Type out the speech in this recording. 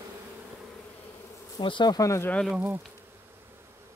وسوف نجعله.